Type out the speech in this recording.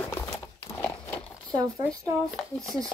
So first off, this is